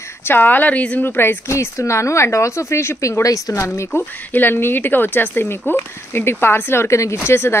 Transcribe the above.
చాలా రీజనబుల్ ప్రైస్కి ఇస్తున్నాను. And also free shipping కూడా ఇస్తున్నాను మీకు. ఇలా నీట్గా వచ్చేస్తాయి మీకు ఇంటికి పార్సిల్ ఎవరికైనా గిఫ్ట్ చేసేదానికి.